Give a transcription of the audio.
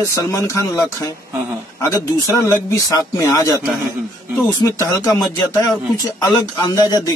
Salman Khan luck है, अगर दूसरा लक भी साथ में आ जाता है तो उसमें तहलका मच जाता है और कुछ अलग अंदाजा।